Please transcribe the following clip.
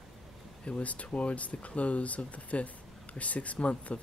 It was towards the close of the fifth or sixth month of